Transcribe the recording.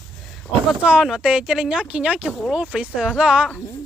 Ua koj txoj nuav tes cia li nyob kiag nyob kiag huv lub freezer xwb os.